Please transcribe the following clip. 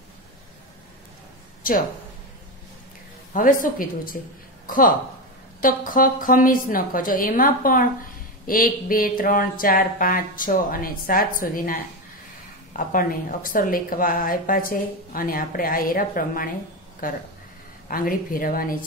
ચ. હવે શું કીધું છે? ખ. તો ખ ખમીસ નો ખ. જો એમાં પણ 1, 2, 3, 4, 5, 6 અને 7 સુધીના આપણને અક્ષર લખવા આપ્યા છે અને આપણે આ એરા પ્રમાણે આંગળી ફેરવવાની છે.